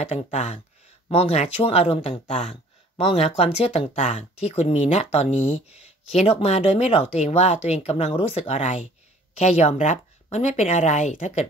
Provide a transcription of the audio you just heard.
ต่างๆ มองหาช่วงอารมณ์ต่างๆ มองหาความเชื่อต่างๆ ที่คุณมีณตอนนี้ เขียนออกมาโดยไม่หลอกตัวเองว่าตัวเองกำลังรู้สึกอะไร แค่ยอมรับมันไม่เป็นอะไรถ้าเกิด